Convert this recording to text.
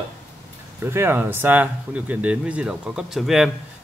Đối với khách hàng ở xa không điều kiện đến với di động cao cấp.vn.